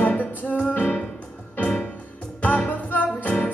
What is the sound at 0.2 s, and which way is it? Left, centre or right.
Music, left.